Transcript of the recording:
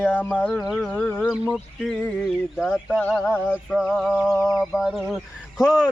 আমার মুক্তিদাতা সবার।